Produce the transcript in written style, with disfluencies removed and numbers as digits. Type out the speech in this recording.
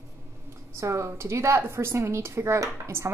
So to do that, the first thing we need to figure out is how